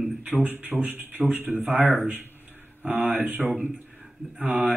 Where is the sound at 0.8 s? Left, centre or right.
Right.